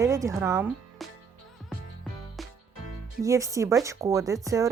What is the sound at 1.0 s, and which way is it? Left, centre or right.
Music, centre.